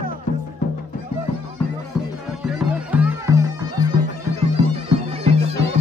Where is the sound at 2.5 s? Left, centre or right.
Centre.